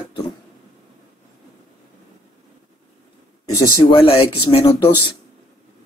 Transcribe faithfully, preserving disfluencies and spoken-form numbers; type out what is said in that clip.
Eso es igual a x menos doce.